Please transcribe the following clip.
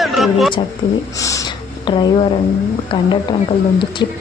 Reach ಆಗ್ತೀವಿ. Driver, conductor ಅಂಕಲ್ದೊಂದು clip.